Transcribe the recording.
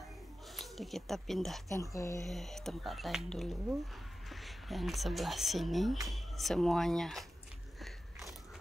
Jadi kita pindahkan ke tempat lain dulu. Yang sebelah sini semuanya.